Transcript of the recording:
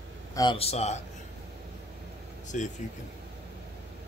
Out of sight. See if you can.